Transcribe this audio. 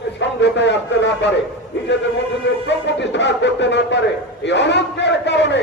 সমঝোতায় আসতে না পারে, নিজেদের মধ্যে ঐক্য প্রতিষ্ঠা করতে না পারে, এই অনৈক্যের কারণে।